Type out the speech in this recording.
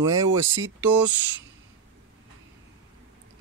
Nuevecitos.